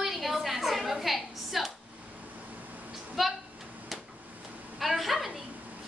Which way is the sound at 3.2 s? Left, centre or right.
Centre.